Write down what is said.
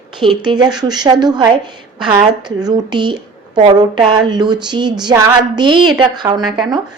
খেতে যা সুস্বাদু হয়, ভাত, রুটি, পরোটা, লুচি যা দিয়েই এটা খাও না কেন।